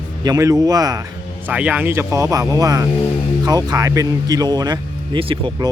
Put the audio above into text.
ยังไม่รู้ว่าสายยางนี่จะพอเปล่าเพราะว่าเขาขายเป็นกิโลนะ นี่ 16 โล